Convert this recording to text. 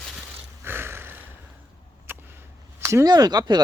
10년을 카페.